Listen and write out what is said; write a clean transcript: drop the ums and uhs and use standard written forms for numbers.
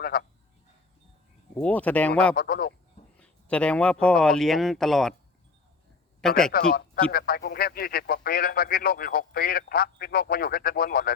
นะครับ โอ้แสดงว่า คนพ่อลูก แสดงว่าพ่อเลี้ยงตลอด ตั้งแต่กี่ ตั้งแต่ไปกรุงเทพ20 กว่าปีแล้วไปพิษโลกอีก6 ปีแล้วพักพิษโลกมาอยู่เพชรบูรณ์หมดเลย